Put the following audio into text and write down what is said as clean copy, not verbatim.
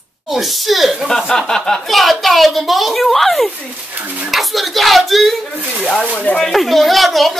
Oh shit! 5,000, bro. You won! I swear to God, G. Let me see. I want that. No, hell no. I'm